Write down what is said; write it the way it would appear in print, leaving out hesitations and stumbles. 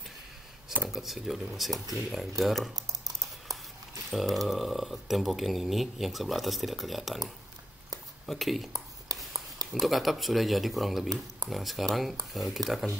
Saya angkat sejauh 5 cm agar tembok yang ini, yang sebelah atas tidak kelihatan. Oke, untuk atap sudah jadi kurang lebih. Nah, sekarang kita akan